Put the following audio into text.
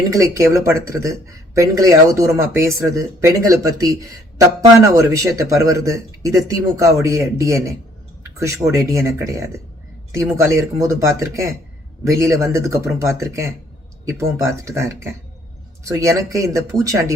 பெண்களை கேவலப்படுத்துறது, பெண்களை அவதூறமாக பேசுறது, பெண்களை பற்றி தப்பான ஒரு விஷயத்தை பரவுறது, இது திமுகவுடைய டிஎன்ஏ, குஷ்புடைய டிஎன்ஏ கிடையாது. திமுகவில் இருக்கும்போது பார்த்துருக்கேன், வெளியில் வந்ததுக்கப்புறம் பார்த்துருக்கேன், இப்போவும் பார்த்துட்டு தான் இருக்கேன். ஸோ எனக்கு இந்த பூச்சாண்டி.